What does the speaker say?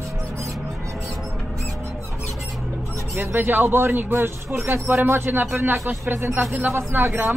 Więc będzie obornik, bo już czwórka jest po remoncie, na pewno jakąś prezentację dla was nagram.